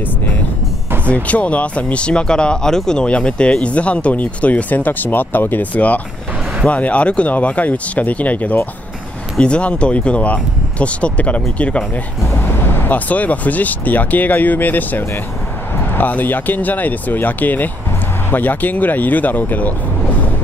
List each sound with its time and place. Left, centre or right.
1.0 s speech: left
12.4 s speech: left